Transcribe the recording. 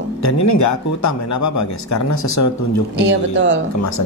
Dan ini nggak aku tambahin apa-apa guys, karena sesuai tunjuk di kemasan.